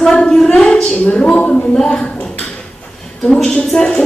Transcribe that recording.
Складні речі ми робимо легко, тому що це.